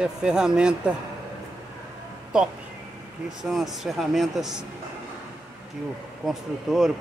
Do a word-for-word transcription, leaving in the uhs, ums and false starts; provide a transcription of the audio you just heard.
É a ferramenta top. Aqui são as ferramentas que o construtor, o